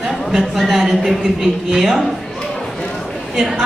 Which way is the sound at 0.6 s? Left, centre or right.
Centre.